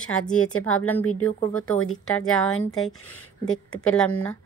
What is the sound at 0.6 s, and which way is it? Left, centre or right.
Speech, left.